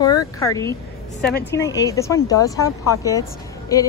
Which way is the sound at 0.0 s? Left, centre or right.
Centre.